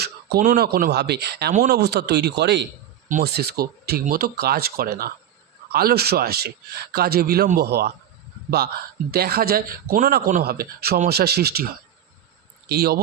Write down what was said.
কোনো না কোনোভাবে এমন অবস্থা তৈরি করে মস্তিষ্ক ঠিকমতো কাজ করে না, আলস্য আসে, কাজে বিলম্ব হওয়া বা দেখা যায় কোনো না কোনোভাবে সমস্যার সৃষ্টি হয়। এই।